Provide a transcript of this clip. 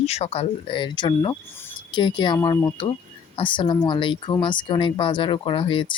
সকালের জন্য। কে কে আমার মতো? আসসালামু আলাইকুম। আজকে অনেক বাজারও করা হয়েছে।